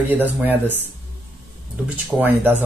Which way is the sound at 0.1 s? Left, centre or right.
Centre.